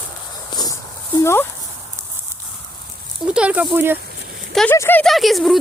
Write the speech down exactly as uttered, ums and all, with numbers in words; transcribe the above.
No. Butelka płynie. Ta rzeczka i tak jest brudna.